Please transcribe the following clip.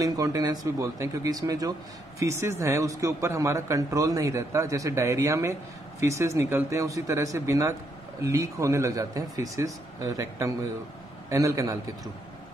Incontinence भी बोलते हैं, क्योंकि इसमें जो फीसेस हैं उसके ऊपर हमारा कंट्रोल नहीं रहता। जैसे डायरिया में फीसेस निकलते हैं उसी तरह से बिना लीक होने लग जाते हैं faeces rectum anal canal के थ्रू।